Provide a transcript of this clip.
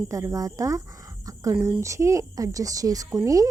తర్వాత అక్కడ నుంచి అడ్జస్ట్ చేసుకుని.